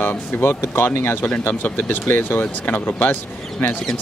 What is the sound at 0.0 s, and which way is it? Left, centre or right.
Speech, left.